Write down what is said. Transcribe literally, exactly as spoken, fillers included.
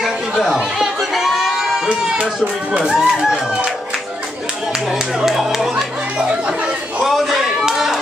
Auntie Val. There's a special request, Auntie Val.